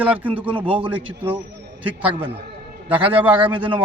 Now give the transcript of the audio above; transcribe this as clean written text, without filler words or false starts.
জেলার কিন্তু কোনো ভৌগোলিক চিত্র ঠিক থাকবে না। দেখা যাবে আগামী দিনে।